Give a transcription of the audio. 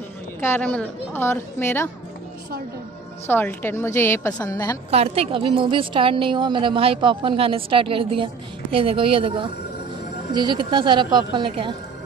Caramel. और मेरा salted, मुझे ये पसंद है। कार्तिक अभी मूवी स्टार्ट नहीं हुआ, मेरा भाई पॉपकॉर्न खाने स्टार्ट कर दिया। ये देखो, ये देखो जीजू कितना सारा पॉपकॉर्न लेके आया।